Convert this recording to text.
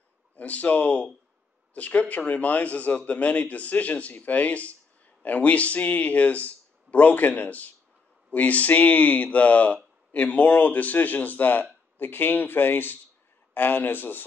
And so the scripture reminds us of the many decisions he faced, and we see his brokenness. We see the immoral decisions that the king faced and his